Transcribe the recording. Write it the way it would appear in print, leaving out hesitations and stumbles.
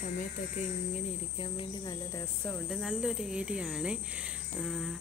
സമയത്തൊക്കെ ഇങ്ങനെ ഇരിക്കാൻ വേണ്ടി നല്ല രസമുണ്ട്. നല്ലൊരു ഏരിയ ആണ്.